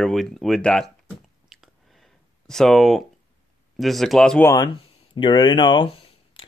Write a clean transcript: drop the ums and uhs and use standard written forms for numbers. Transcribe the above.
With that. So this is a class 1, you already know.